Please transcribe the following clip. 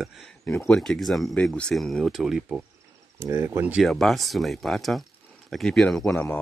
Nimekuwa nikiagiza mbegu sehemu yoyote ulipo, kwa njia ya basi unaipata, lakini pia nimekuwa na.